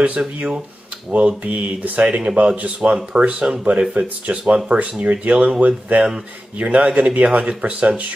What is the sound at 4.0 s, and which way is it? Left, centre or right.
Speech, right.